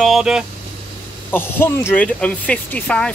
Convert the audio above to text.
Order 155.